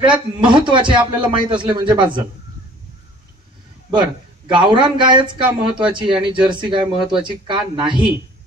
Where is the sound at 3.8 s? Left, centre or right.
Centre.